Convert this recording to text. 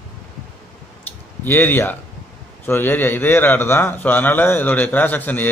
Area. So area இதே rod தான். So அதனால் இதோடைய கிராஸ் செக்ஷன்.